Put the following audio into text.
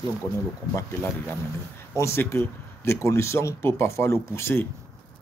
On connaît le combat qu'il a déjà mené. On sait que les conditions peuvent parfois le pousser.